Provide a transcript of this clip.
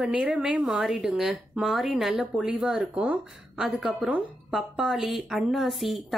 நிறமே மாறிடுங்க, மாறி நல்ல பொலிவா இருக்கும். அதுக்கப்புறம் பப்பாளி, அன்னாசி,